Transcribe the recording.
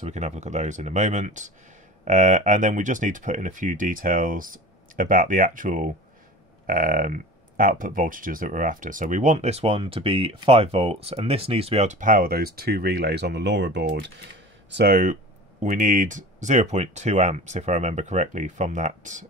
So we can have a look at those in a moment. And then we just need to put in a few details about the actual output voltages that we're after. So we want this one to be 5 volts, and this needs to be able to power those two relays on the LoRa board. So we need 0.2 amps, if I remember correctly, from that.